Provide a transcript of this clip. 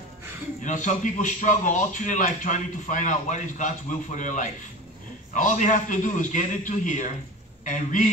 You know, some people struggle all through their life trying to find out what is God's will for their life. All they have to do is get into here and read.